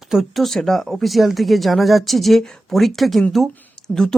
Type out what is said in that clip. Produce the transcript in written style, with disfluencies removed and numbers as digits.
তথ্য, সেটা অফিসিয়াল থেকে জানা যাচ্ছে যে পরীক্ষা কিন্তু দ্রুত।